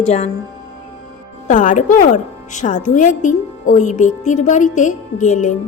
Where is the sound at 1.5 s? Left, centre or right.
Left.